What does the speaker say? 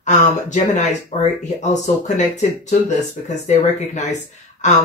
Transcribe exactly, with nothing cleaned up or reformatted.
Um, Geminis are also connected to this because they recognize um,